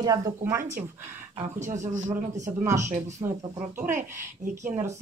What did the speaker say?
Ряд документів. Хотілося б звернутися до нашої обласної прокуратури, які не